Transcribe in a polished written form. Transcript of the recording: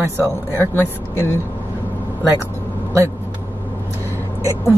Myself, it irked my skin, like.